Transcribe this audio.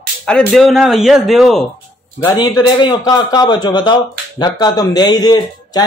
अरे देओ ना भैया, देओ। गाड़ी तो रह गई, और का बचो बताओ? धक्का तुम दे ही दे, चाहे।